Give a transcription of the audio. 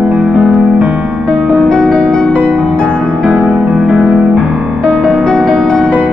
(no speech)